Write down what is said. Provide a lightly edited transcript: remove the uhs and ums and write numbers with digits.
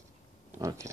Okay.